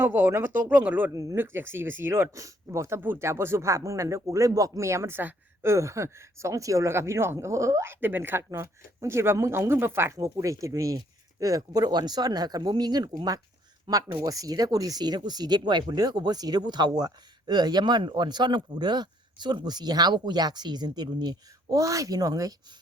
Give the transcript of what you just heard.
เว้านะมาตกลงกันโลดนึกอยากสีไปสีโลดบอกถ้าพูดจาบ่สุภาพมึงนั่นเด้อกูเลยบอกเมียมันซะเออสองเที่ยวแล้วกับพี่น้องโอ้ยแต่เป็นคักเนาะมึงคิดว่ามึงเอาเงินมาฟาดหัวกูได้ติดนี้เออกูบ่ได้อ่อนซ้อนนะคันบ่มีเงินกูมักเนาะว่าสีแต่กูสิสีนะกูสีเด็กน้อยพุ่นเด้อกูบ่สีเด้อผู้เฒ่าอะเอออย่ามาอ่อนซ้อนนำกูเด้อส่วนกูสีหาว่ากูอยากสีซั่นติเดี๋ยวนี้โอ้ยพี่น้องเอ้ย